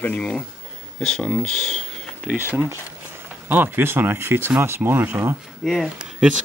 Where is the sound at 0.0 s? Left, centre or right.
Left.